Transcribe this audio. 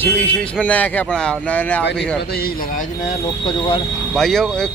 इसमें नया क्या अपनाया, नया नया तो यही लगाया जी, नया लोग का जुगाड़। भाइयों।